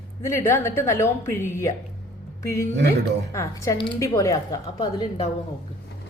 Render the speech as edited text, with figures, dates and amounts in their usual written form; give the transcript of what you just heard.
ഇതിലിടുക, എന്നിട്ട് നല്ലോണം പിഴിയുക. പിഴിഞ്ഞ് ഇങ്ങനെ ഇട്ടിട്ടോ? ആ ചണ്ടി പോലെ ആക്കുക. അപ്പൊ അതിലുണ്ടാവുമോ നോക്ക്.